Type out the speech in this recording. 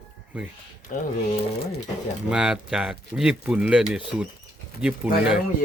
นี่ โอ้โห มาจากญี่ปุ่นเลยนี่ สูตรญี่ปุ่นเลย